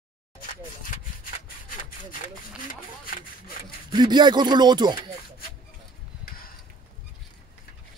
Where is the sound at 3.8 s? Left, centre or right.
Centre.